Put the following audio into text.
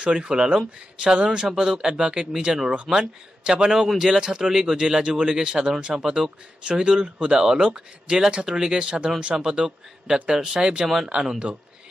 শরীফুল আলম, সাধারণ সম্পাদক অ্যাডভোকেট মিজানুর রহমান, চাঁপাইনবাবগঞ্জ জেলা ছাত্রলীগ ও জেলা যুবলীগের সাধারণ সম্পাদক শহীদুল হুদা অলোক, জেলা ছাত্রলীগের সাধারণ সম্পাদক ডাক্তার সাহেব জামান আনন্দ।